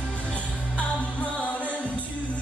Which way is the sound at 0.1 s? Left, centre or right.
Left.